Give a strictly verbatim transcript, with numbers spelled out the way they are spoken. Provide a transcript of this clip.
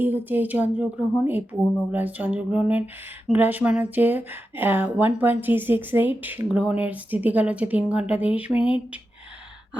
হচ্ছে এই চন্দ্রগ্রহণ, এই পূর্ণগ্রাস চন্দ্রগ্রহণের গ্রাস মান হচ্ছে one point three six eight, গ্রহণের স্থিতিকাল হচ্ছে তিন ঘন্টা তিরিশ মিনিট।